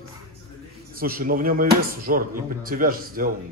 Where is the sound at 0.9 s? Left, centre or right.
Right.